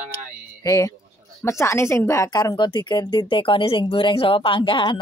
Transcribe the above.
Mesakne sing bakar engko ditekoni sing goreng sapa panggahan.